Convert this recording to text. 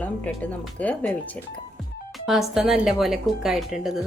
ഇട്ടിട്ട് നമുക്ക് വേവിച്ചെടുക്കാം. പാസ്ത നല്ലപോലെ കുക്കായിട്ടുണ്ട്. ഇത്.